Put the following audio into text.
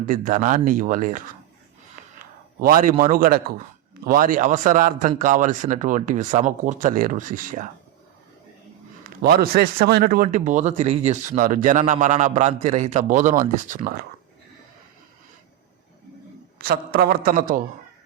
ధనాన్ని ఇవ్వలేరు. వారి మనుగడకు, వారి అవసరార్థం కావలసినటువంటివి సమకూర్చలేరు శిష్య. వారు శ్రేష్టమైనటువంటి బోధ తెలియజేస్తున్నారు. జనన మరణ భ్రాంతి రహిత బోధను అందిస్తున్నారు. సత్ప్రవర్తనతో.